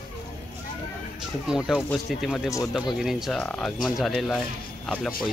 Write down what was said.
खूप मोठ्या उपस्थितीमध्ये बौद्ध भगिनींचं आगमन झालेलं आहे. आपल्या.